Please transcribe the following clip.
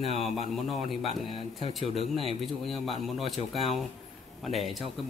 Nào bạn muốn đo thì bạn theo chiều đứng này, ví dụ như bạn muốn đo chiều cao, bạn để cho cái.